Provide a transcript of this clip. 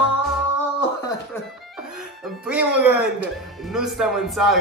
În primul rând, nu stăm în țară.